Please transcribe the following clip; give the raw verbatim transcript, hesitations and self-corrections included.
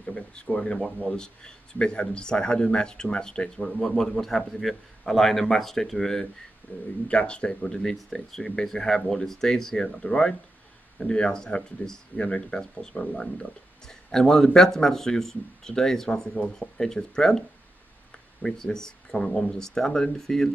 Score in models. So you basically have to decide how do you match two match states. What, what, what, what happens if you align a match state to a, a gap state or delete state. So you basically have all the states here at the right, and you just have to just generate the best possible alignment. That. And one of the better methods to use today is one thing called H S Pred, which is becoming almost a standard in the field.